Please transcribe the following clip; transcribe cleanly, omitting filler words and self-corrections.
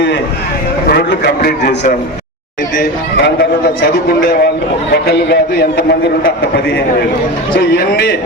రోడ్లు కంప్లీట్ చేశాం. ఇది దాని తర్వాత చదువుకునే వాళ్ళు ఒకళ్ళు కాదు, ఎంతమంది ఉంటే అంత 15,000. సో ఇవన్నీ.